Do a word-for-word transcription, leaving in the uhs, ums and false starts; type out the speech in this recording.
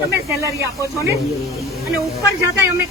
તમે સેલરી આપો છો ને, અને ઉપર જતાંય અમે.